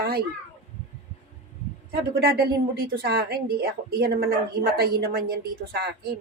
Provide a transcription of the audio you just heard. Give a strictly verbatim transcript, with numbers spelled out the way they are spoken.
Sabi ko, dadalhin mo dito sa akin. Di ako, iyan naman ang himatayin naman yan dito sa akin.